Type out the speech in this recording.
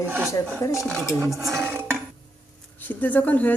Pressure কুকারে সিদ্ধ করে নিচ্ছি। সিদ্ধ যখন হয়ে